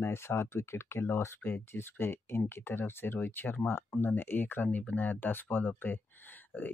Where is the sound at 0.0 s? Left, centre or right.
Left.